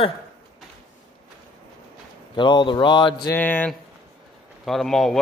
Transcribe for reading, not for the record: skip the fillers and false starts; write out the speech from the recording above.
Got all the rods in. Got them all